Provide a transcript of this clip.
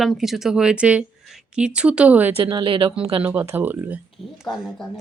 কিছু তো হয়েছে, কিছু তো হয়েছে, নাহলে এরকম কেন কথা বলবে? কি কানে কানে।